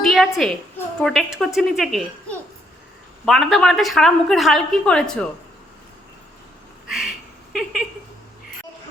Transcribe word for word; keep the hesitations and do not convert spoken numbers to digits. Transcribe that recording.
আছে, প্রোটেক্ট করছে নিজেকে। বানাতে বানাতে সারা মুখের হাল কি করেছো?